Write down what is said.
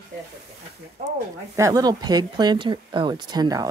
That little pig planter, oh, it's $10.